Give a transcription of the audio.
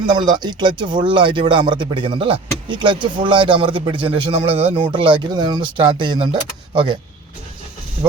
നമ്മൾ ഈ ക്ലച്ച് ഫുള്ളായിട്ട് ഇവിടെ അമർത്തി പിടിക്കുന്നുണ്ടല്ലേ. ഈ ക്ലച്ച് ഫുള്ളായിട്ട് അമർത്തി പിടിച്ചതിന് ശേഷം നമ്മൾ ന്യൂട്രലാക്കിയിട്ട് നമ്മൾ സ്റ്റാർട്ട് ചെയ്യുന്നുണ്ട്. ഓക്കെ, ഇപ്പോൾ.